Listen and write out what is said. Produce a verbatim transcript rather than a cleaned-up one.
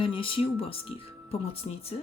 Sił boskich, pomocnicy.